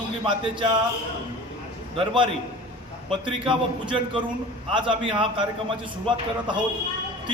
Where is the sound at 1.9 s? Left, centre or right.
Right.